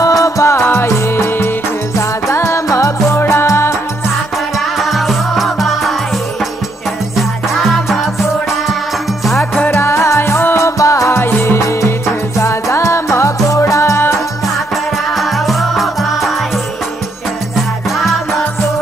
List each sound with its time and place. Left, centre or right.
0.0 s music: left
3.2 s music: left
4.7 s music: centre
7.6 s music: centre
9.7 s music: left
10.6 s music: left
15.1 s music: centre